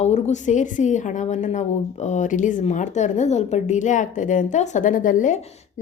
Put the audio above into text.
ಅವ್ರಿಗೂ ಸೇರಿಸಿ ಹಣವನ್ನು ನಾವು ರಿಲೀಸ್ ಮಾಡ್ತಾ ಇರೋದ್ರಿಂದ ಸ್ವಲ್ಪ ಡಿಲೇ ಆಗ್ತಾಯಿದೆ ಅಂತ ಸದನದಲ್ಲೇ.